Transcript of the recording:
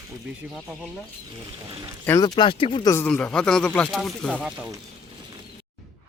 ওই বেশি পাতা পড়লে। এখন তো প্লাস্টিক পড়তেছো তোমরা, পাতা না তো প্লাস্টিক পড়তেছো। পাতা ওই।